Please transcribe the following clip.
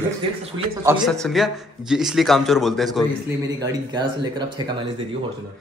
अब सच सुन लिया, ये इसलिए कामचोर बोलते हैं इसको। इसलिए मेरी गाड़ी 11 से लेकर अब 6 का माइलेज दे रही है फॉर्च्यूनर।